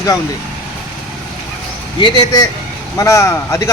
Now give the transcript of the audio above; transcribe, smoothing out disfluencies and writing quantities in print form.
ఉంది. ఏదైతే మన అధికార.